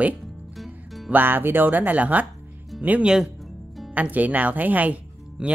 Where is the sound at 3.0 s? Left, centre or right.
Centre.